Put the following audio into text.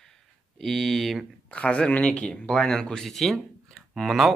И қазір, мінекей, былайынан көрсетейін. Мынау.